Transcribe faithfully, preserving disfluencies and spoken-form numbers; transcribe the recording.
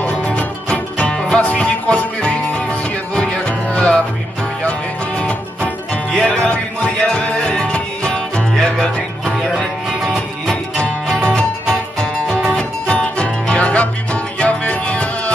Βασιλικός μυρίζει εδώ η αγάπη μου διαβαίνει. Η αγάπη μου διαβαίνει, η αγάπη μου διαβαίνει. Η αγάπη μου διαβαίνει.